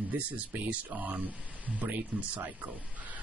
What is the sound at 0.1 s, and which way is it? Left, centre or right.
Speech, right.